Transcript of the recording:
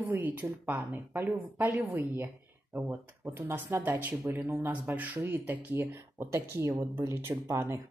Полевые тюльпаны, полевые. Вот у нас на даче были, но у нас большие такие, вот такие вот были тюльпаны.